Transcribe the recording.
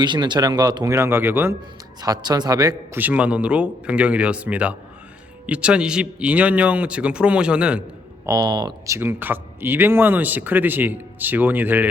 보이시는 차량과 동일한 가격은 4,490만 원으로 변경이 되었습니다. 2022년형 지금 프로모션은 지금 각 200만 원씩 크레딧이 지원이 될.